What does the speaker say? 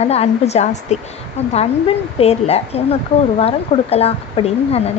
அன்பு ஜாஸ்தி. அந்த அன்பின் பேரில் உனக்கு ஒரு வரம் கொடுக்கலாம் அப்படின்னு நான் நினைக்கிறேன்.